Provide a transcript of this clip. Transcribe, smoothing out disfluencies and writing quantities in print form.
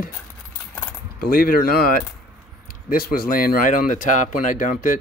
Believe it or not, this was laying right on the top when I dumped it.